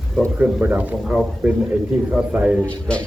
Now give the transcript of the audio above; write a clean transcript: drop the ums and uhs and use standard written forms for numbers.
ก็เครื่องประดับของเขาเป็นไอ้ที่เขาใส่